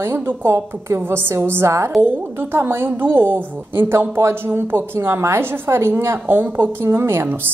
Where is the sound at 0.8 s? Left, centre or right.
Right.